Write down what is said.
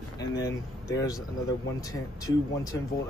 And then there's another 110, two 110 volt.